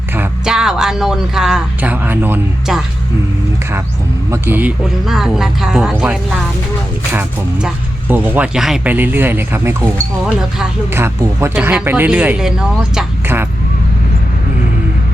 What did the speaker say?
ครับ เจ้าอานนท์ค่ะ เจ้าอานนท์ จ้ะ อืมครับผมเมื่อกี้ ขอบคุณมากนะคะ ปู่บอกว่า แทนหลานด้วย ครับผม จ้ะ ปู่บอกว่าจะให้ไปเรื่อยๆเลยครับแม่ครู อ๋อเหรอคะลูก ครับปู่บอกว่าจะให้ไปเรื่อย เลยเนาะจ้ะ ๆครับ